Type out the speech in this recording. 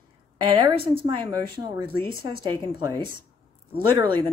And ever since my emotional release has taken place, literally the